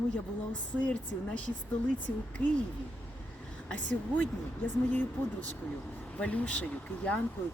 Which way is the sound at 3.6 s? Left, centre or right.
Centre.